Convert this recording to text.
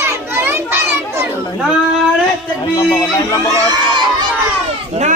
নারে তাকবীর।